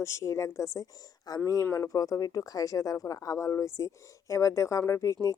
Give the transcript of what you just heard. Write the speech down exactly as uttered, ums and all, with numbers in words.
সেই লাগতেছে। আমি মানে প্রথমে একটু খাইছে, তারপর আবার লইছি। এবার দেখো আমরা পিকনিক।